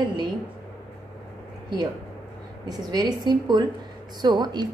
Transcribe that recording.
Here this is very simple. So if